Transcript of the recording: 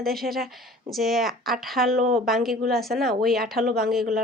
বাংলাদেশের যে আঠালো বাঙ্গিগুলো আছে না, ওই আঠালো বাঙ্গিগুলোর।